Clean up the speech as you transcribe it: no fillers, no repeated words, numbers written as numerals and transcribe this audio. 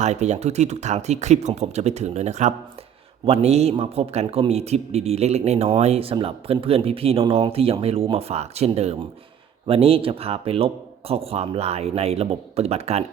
ไปยังทุกที่ทุกทางที่คลิปของผมจะไปถึงเลยนะครับ วันนี้มาพบกันก็มีทิปดีๆ เล็กๆ น้อยๆสำหรับเพื่อนๆ พี่ๆ น้องๆ ที่ยังไม่รู้มาฝากเช่นเดิม วันนี้จะพาไปลบข้อความไลน์ในระบบปฏิบัติการ